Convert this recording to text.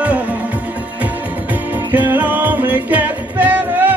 Can only get better.